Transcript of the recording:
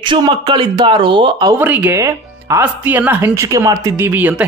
ಹೆಚ್ಚು ಮಕ್ಕಳಿದ್ದಾರೋ ಅವರಿಗೆ ಆಸ್ತಿಯನ್ನ ಹಂಚಿಕೆ ಮಾಡ್ತಿದ್ದೀವಿ ಅಂತ.